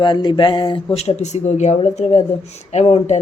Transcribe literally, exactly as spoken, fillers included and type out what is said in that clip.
ಅಲ್ಲಿ ಬ್ಯಾ ಪೋಸ್ಟ್ ಆಫೀಸಿಗೆ ಹೋಗಿ ಅವಳ ಹತ್ರವೇ ಅದು ಅಮೌಂಟ್.